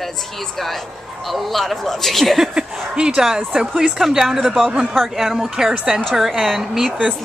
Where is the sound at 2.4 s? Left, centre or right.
Centre.